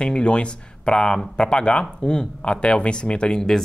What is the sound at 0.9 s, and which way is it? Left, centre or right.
Speech, centre.